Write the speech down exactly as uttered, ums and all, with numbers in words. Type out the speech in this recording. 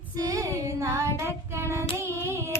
നടക്കണ നേരം.